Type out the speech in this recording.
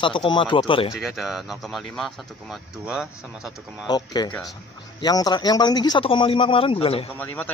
1,2 bar ya? Jadi ada 0,5, 1,2, sama 1,3. Oke. Yang paling tinggi 1,5 kemarin bukan ya? 1,5.